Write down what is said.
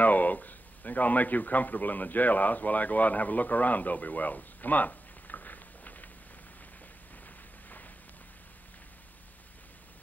No, Oakes. Think I'll make you comfortable in the jailhouse while I go out and have a look around Doby Wells. Come on.